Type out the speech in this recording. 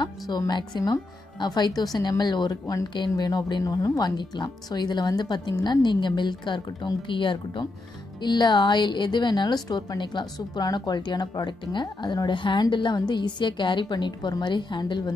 So maximum 5000 ml ஒரு 1 can வேணும் அப்படின்னு வாங்கிக்கலாம். ஸோ இதில் வந்து பார்த்திங்கன்னா நீங்கள் மில்காக இருக்கட்டும், கீயாக இருக்கட்டும், இல்லை ஆயில் எது வேணாலும் ஸ்டோர் பண்ணிக்கலாம். சூப்பரான குவாலிட்டியான ப்ராடக்ட்டுங்க. அதனோட ஹேண்டில்லாம் வந்து ஈஸியாக கேரி பண்ணிட்டு போகிற மாதிரி ஹேண்டில் வந்து.